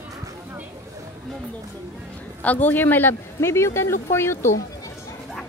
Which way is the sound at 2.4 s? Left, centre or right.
Left.